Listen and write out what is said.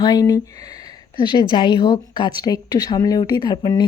হয়নি। তো সে যাই হোক, কাজটা একটু সামলে উঠি, তারপর।